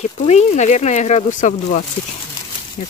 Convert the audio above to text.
Теплый, наверное, градусов 20. Я